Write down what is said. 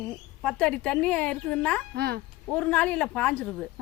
10 அடி தண்ணி இருக்குதுன்னா ஒரு நாளையில பாஞ்சிருது.